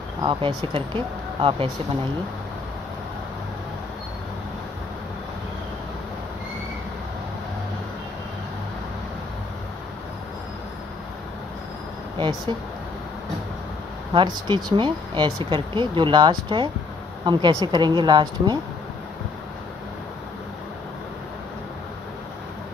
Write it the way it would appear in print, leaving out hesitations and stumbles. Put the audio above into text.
आप ऐसे करके आप ऐसे बनाइए। ऐसे हर स्टिच में ऐसे करके जो लास्ट है हम कैसे करेंगे लास्ट में।